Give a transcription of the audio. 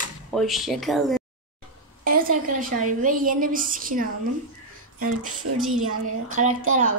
Hoşçakalın. Evet arkadaşlar, ve yeni bir skin aldım. Yani küfür değil yani, karakter aldım.